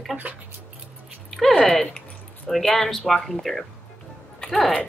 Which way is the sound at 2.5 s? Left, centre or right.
Centre.